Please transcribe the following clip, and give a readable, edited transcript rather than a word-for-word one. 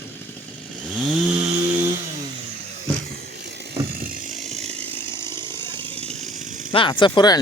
А, це форель.